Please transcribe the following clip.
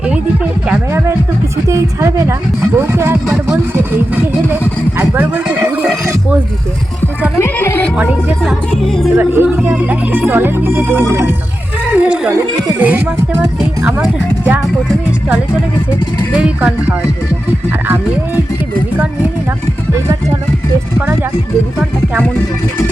এইদিকে ক্যামেরাম্যান তো কিছুতেই ছাড়বে না, বউকে একবার বলছে এইদিকে হেলে, একবার বলছে ঘুরে পোজ দিতে। তো চলো অনেক দেখলাম, এবার এইদিকে আমরা স্টলের দিকে দৌড় মারলাম। স্টলের দিকে দৌড় মারতে মারতেই আমার যা প্রথমে স্টলে চলে গেছে বেবিকর্ন খাওয়ার জন্য, আর আমিও এইদিকে বেবিকর্ন নিয়ে নিলাম। এইবার চলো টেস্ট করা যাক বেবিকর্নটা কেমন হয়েছে।